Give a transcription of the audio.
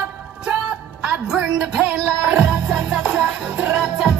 Drop. I bring the pain like ra-ta-ta-ta, ra-ta.